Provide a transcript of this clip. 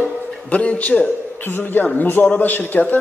Birinchi tuzilgan muzoraba shirkati.